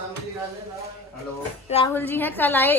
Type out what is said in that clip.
Hello. Rahul ji हैं, कल आए।